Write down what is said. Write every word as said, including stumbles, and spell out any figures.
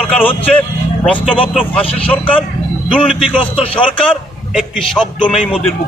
সরকার হচ্ছে প্রশ্নপত্র ফাঁসের সরকার, দুর্নীতিগ্রস্ত সরকার। একটি শব্দ নেই মোদির মুখে।